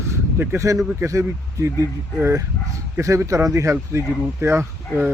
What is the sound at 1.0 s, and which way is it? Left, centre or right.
Speech, right.